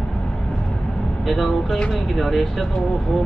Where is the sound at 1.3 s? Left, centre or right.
Centre.